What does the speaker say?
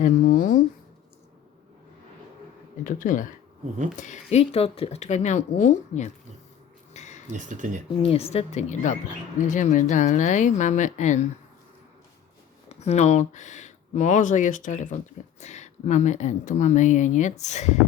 M. I to tyle. Mhm. I to ty. A czekaj, miałam U? Nie. Niestety nie. Niestety nie. Dobra. Idziemy dalej. Mamy N. No, może jeszcze, ale wątpię. Mamy N. Tu mamy jeniec.